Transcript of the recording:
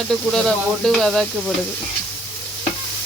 குடலை போட்டு வதக்கப்படுது.